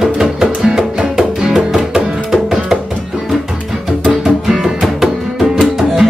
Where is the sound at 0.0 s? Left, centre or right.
Centre.